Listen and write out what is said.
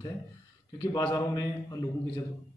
है, क्योंकि बाज़ारों में और लोगों की जब।